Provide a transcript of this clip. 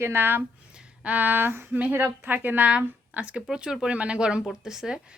না, মেহরাব থাকে না। আজকে প্রচুর পরিমাণে গরম পড়তেছে।